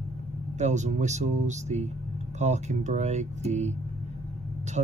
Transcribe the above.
Bells and whistles, the parking brake, the tow.